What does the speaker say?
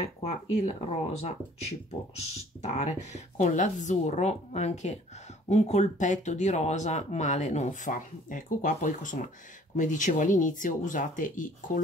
Qua il rosa ci può stare, con l'azzurro anche un colpetto di rosa male non fa. Ecco qua, poi insomma, come dicevo all'inizio, usate i colori.